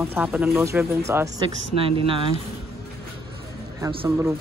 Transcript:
On top of them, those ribbons are $6.99. Have some little